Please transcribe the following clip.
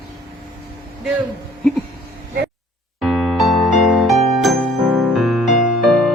ดื่ม